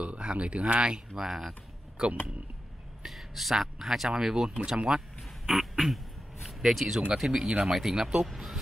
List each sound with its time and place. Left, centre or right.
0.0 s speech: right
5.6 s a sound: centre
6.4 s speech: centre
7.2 s speech: centre
7.6 s speech: centre